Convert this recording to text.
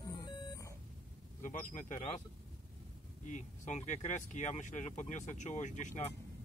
Zobaczmy teraz. I są dwie kreski. Ja myślę, że podniosę czułość gdzieś na